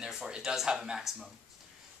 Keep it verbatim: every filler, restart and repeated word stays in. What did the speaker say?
Therefore, it does have a maximum.